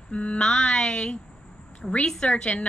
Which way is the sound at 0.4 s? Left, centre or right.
Centre.